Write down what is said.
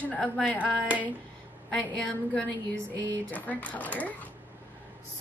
Of my eye, I am going to use a different color.